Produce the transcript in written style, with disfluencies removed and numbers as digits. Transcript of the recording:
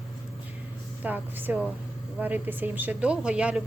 Так, все, варитися їм ще довго. Я люблю.